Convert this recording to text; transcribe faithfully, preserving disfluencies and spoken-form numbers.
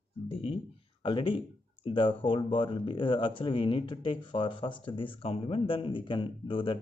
D. Already the whole bar will be, uh, actually we need to take for first this complement, then we can do that.